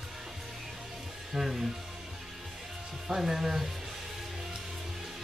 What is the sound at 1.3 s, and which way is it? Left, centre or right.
Music, centre.